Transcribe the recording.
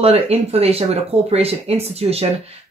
Lot of information with a corporation institution.